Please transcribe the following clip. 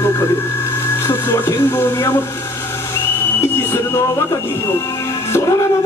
の影、一つは剣豪宮本、維持するのは若き日のその名も。